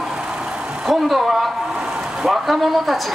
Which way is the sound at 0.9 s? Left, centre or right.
Centre.